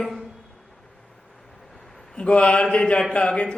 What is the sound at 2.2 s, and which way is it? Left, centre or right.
A man's voice, left.